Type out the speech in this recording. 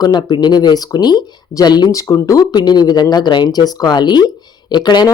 పిండిని వేసుకుని జల్లించుకుంటూ పిండిని ఈ విధంగా గ్రైండ్ చేసుకోవాలి. ఎక్కడైనా.